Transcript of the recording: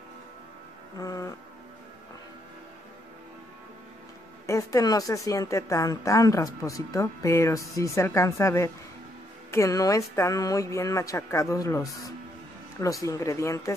Este no se siente tan rasposito, pero sí se alcanza a ver que no están muy bien machacados los ingredientes.